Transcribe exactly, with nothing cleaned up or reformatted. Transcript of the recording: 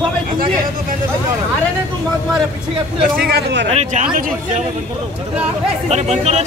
अरे नहीं, तुम मत मारे पीछे के पूरे। अरे जान दो जी, बंद कर दो। अरे बंद करो।